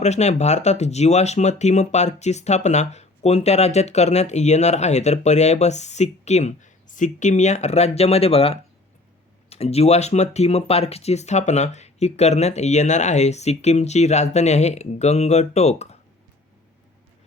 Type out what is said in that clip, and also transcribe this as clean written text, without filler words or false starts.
प्रश्न आहे, भारतात जीवाश्म थीम पार्कची स्थापना कोणत्या राज्यात करण्यात येणार आहे? तर पर्याय ब सिक्कीम. सिक्कीम या राज्यामध्ये बघा जीवाश्म थीम पार्कची स्थापना ही करण्यात येणार आहे. सिक्कीमची राजधानी आहे गंगटोक.